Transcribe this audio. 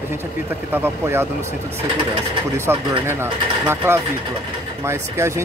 A gente acredita que estava apoiado no cinto de segurança, por isso a dor, né, na clavícula. Mas que a gente